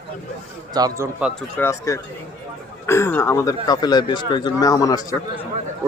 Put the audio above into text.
চারজন পাঁচজন করে আজকে আমাদের কাফেলায় বেশ কয়েকজন মেহমান আসছে।